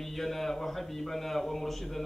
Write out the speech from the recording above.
نبينا وحبيبنا ومرشدنا.